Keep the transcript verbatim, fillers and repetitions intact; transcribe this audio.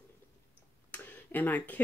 And I